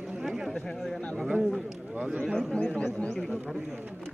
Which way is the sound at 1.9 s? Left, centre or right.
Centre.